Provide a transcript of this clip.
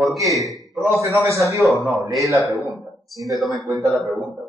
¿Por qué? Profe, no me salió. No, lee la pregunta. Siempre toma en cuenta la pregunta.